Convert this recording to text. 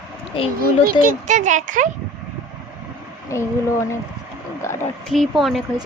এইগুলোতে দেখাই, এইগুলো অনেক গার্ডার ক্লিপও অনেক হয়েছে।